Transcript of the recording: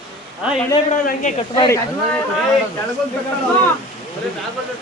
ಹಾ, ಇಳೆ ಬಿಡೋಣ, ಹಂಗೆ ಕಟ್ ಮಾಡಿ.